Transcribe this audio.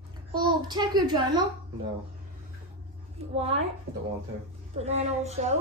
Well, check your journal. No. Why? Don't want to. But then I'll show.